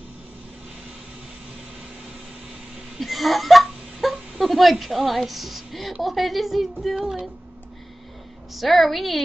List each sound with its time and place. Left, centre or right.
3.0 s speech: centre
8.5 s speech: centre